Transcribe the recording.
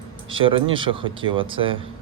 Ще раніше хотів, а це.